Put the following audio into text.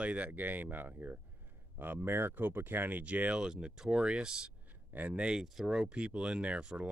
Play that game out here. Maricopa County Jail is notorious, and they throw people in there for